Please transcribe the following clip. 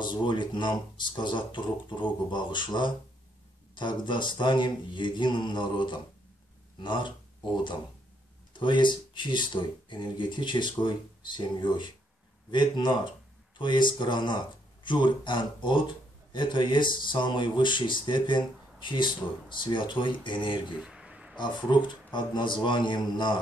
Позволит нам сказать друг другу «Bağışla», тогда станем единым народом, нар-одом, то есть чистой энергетической семьей. Ведь нар, то есть гранат, ջուր эн օդ, это есть самая высшая степень чистой, святой энергии. А фрукт под названием нар.